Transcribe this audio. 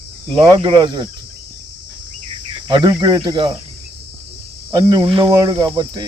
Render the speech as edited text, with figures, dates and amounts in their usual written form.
Law graduate, అడ్వకేట్గా అన్ని ఉన్నవాడు కాబట్టి.